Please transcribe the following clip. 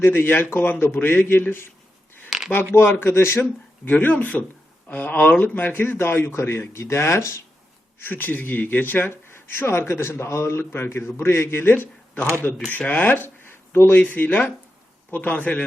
De yelkovan da buraya gelir. Bak bu arkadaşın görüyor musun? Ağırlık merkezi daha yukarıya gider. Şu çizgiyi geçer. Şu arkadaşın da ağırlık merkezi buraya gelir. Daha da düşer. Dolayısıyla potansiyel